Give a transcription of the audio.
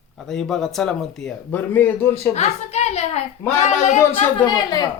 आता हे बघा, चला म्हणते या. बरं, मी दोन शब्द असं काय लय हाय? माझे दोन शब्द.